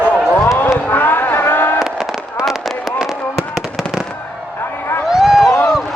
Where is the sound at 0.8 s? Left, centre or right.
Left.